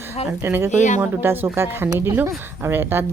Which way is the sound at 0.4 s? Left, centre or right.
Right.